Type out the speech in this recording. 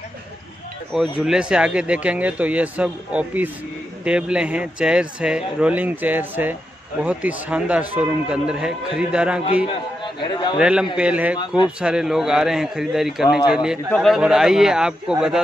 और झूले से आगे देखेंगे तो ये सब ऑफिस टेबलें हैं, चेयर्स है, रोलिंग चेयर्स है। बहुत ही शानदार शोरूम के अंदर है। खरीदारा की रेलम पेल है, खूब सारे लोग आ रहे हैं खरीदारी करने के लिए। और आइए आपको बता।